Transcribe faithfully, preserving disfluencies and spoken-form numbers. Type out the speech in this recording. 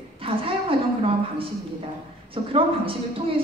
다 사용하던 그런 방식입니다. 그래서 그런 방식을 통해서.